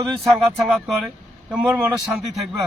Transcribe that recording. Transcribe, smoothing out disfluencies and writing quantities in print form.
যদি সাঙ্গাত সাঙ্গাত করে, তো মোর মনে শান্তি থাকবে।